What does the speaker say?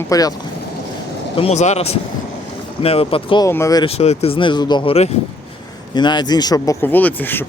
Порядку. Тому зараз не випадково ми вирішили йти знизу до гори і навіть з іншого боку вулиці, щоб